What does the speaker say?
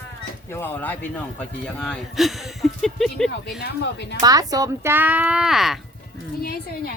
อย่าว่าหลายพี่น้องก็จะยังไง กินเขาไปน้ำบ่ไปน้ำ ปลาสมจ้า นี่ไงซื้อหยัง